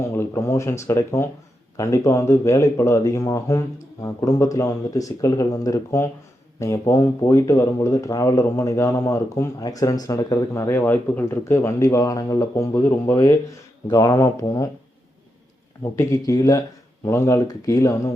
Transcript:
உங்களுக்கு ப்ரமோஷன்ஸ் கிடைக்கும். கண்டிப்பாக வந்து வேலைப்பளு அதிகமாகும். குடும்பத்தில் வந்துட்டு சிக்கல்கள் வந்து இருக்கும். நீங்கள் போயிட்டு வரும்பொழுது ட்ராவலில் ரொம்ப நிதானமாக இருக்கும். ஆக்சிடென்ட்ஸ் நடக்கிறதுக்கு நிறைய வாய்ப்புகள் இருக்குது. வண்டி வாகனங்களில் போகும்போது ரொம்பவே கவனமாக போகணும். முட்டிக்கு கீழே, முழங்காலுக்கு கீழே வந்து.